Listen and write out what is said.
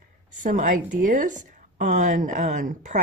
Some ideas on